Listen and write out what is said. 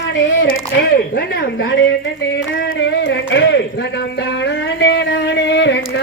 நானே ரண்ணா, ரண்ணம் தானே நன்னே நானே ரண்ணா, ரண்ணம் தானே நானே ரண்ணா.